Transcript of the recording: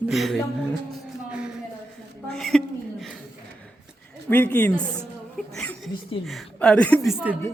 Red. Wilkins. Distilled. Pare, distilled.